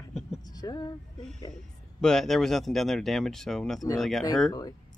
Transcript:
Just in case. But there was nothing down there to damage, so nothing really got hurt.